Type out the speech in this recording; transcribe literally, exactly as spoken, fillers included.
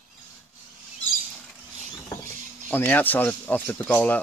On the outside of, of the pergola,